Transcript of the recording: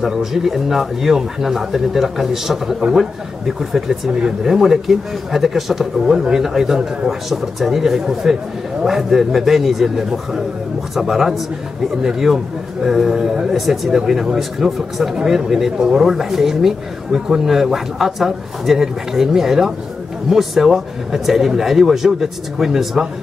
الدروجي، لأن اليوم حنا نعطي الانطلاقة للشطر الأول بكلفه 30 مليون درهم، ولكن هذاك الشطر الأول بغينا أيضا نطلقوا واحد الشطر الثاني اللي غيكون فيه واحد المباني ديال المختبرات، لأن اليوم الأساتذة بغيناهم يسكنوا في القصر الكبير، بغينا يطوروا البحث العلمي ويكون واحد الأثر ديال هذا البحث العلمي على مستوى التعليم العالي وجوده التكوين بالنسبة.